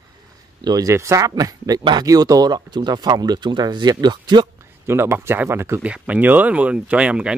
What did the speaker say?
Rồi dẹp sáp này, đấy, ba cái yếu tố đó chúng ta phòng được, chúng ta diệt được trước, chúng ta bọc trái vào là cực đẹp. Mà nhớ cho em cái.